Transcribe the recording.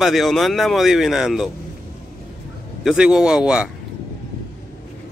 Dios, no andamos adivinando. Yo soy guaguaguá.